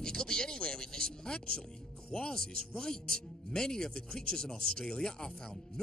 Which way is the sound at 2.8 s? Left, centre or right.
Left.